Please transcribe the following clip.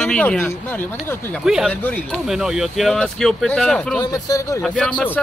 Ricordi, Mario, ma ti ricordi qui che ammazzato il gorilla? Come no? Io ho tirato una schioppettata in fronte. Abbiamo ammazzato il gorilla. Abbiamo ammazzato.